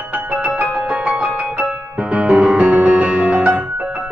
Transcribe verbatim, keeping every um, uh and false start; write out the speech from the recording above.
(no speech)